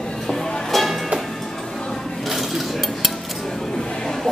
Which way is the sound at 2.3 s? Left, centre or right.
Centre.